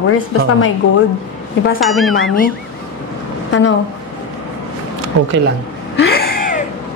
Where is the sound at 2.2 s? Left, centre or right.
Left.